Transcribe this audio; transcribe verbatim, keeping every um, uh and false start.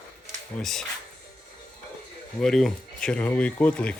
Ось варю черговий котлик.